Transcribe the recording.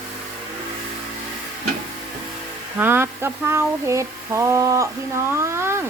ผัดกะเพราเห็ดเผาะพี่น้อง